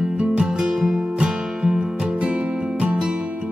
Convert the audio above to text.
(no speech)